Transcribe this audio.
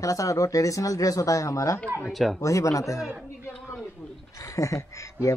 मेखला चादर traditional dress होता है हमारा। अच्छा। वही बनाते हैं। ये।